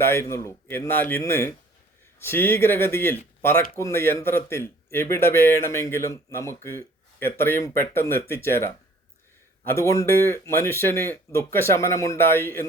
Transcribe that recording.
ഉണ്ടായിരുന്നുള്ളൂ. എന്നാൽ ഇന്ന് ശീഘ്രഗതിയിൽ പറക്കുന്ന യന്ത്രത്തിൽ എവിടെ വേണമെങ്കിലും നമുക്ക് എത്രയും പെട്ടെന്ന് എത്തിച്ചേരാം. അതുകൊണ്ട് മനുഷ്യന് ദുഃഖശമനമുണ്ടായി എന്ന്.